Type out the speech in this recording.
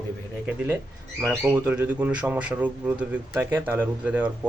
দেবে। রেখে দিলে মানে কবুতর যদি কোনো সমস্যা রোগ প্রতিরোধ থাকে তাহলে রোদ্রে দেওয়ার পর।